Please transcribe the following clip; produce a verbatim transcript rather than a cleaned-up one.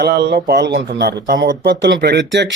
మేళాలలో పాల్గొంటున్నారు. తమ ఉత్పత్తులను ప్రత్యక్ష.